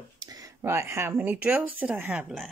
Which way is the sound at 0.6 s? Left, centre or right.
Right.